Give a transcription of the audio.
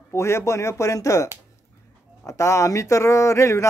पोहे बनवेपर्यंत आता आम्ही तर रेल्वेनं.